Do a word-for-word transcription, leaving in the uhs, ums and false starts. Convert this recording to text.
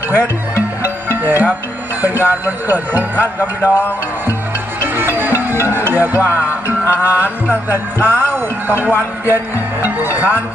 เพชร เนี่ยครับเป็นงานวันเกิดของท่านครับพี่น้อง เรียกว่าอาหารตั้งแต่เช้ากลางวันเย็น ทาน